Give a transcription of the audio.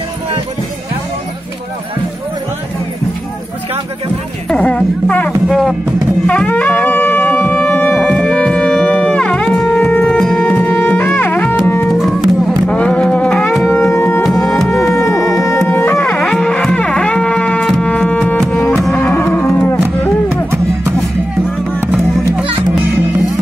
कुछ काम का कैमरा नहीं है।